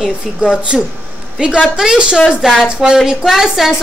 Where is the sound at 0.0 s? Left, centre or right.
Centre.